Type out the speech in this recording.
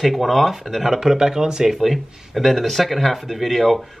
Take one off and then how to put it back on safely. And then in the second half of the video,